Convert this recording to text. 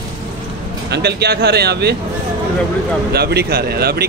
Uncle क्या खा रहे हैं यहाँ पे? राबड़ी खा रहे हैं। राबड़ी।